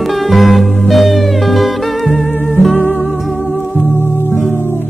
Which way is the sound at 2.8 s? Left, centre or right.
Left.